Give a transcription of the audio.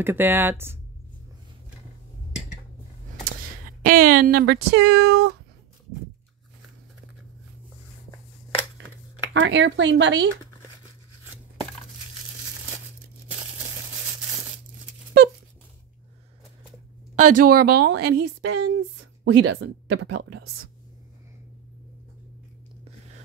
Look at that. And number two, our airplane buddy. Boop. Adorable. And he spins. Well, he doesn't. The propeller does.